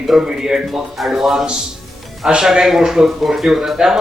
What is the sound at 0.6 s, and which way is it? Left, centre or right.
A man's voice, centre.